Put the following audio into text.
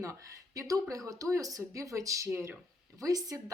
Піду приготую собі вечерю. Ви сідайте.